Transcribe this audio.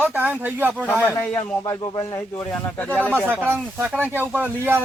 Time થઈ ગયો આપણો ટાઈમ. ખબર નહીં યાર, મોબાઈલ બોબાઈલ નહીં જોડે આના કરી એ તો તમારા સકરાન કે ઉપર લઈ આવે.